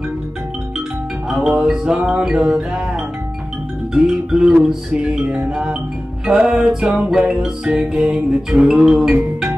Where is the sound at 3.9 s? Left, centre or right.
Centre.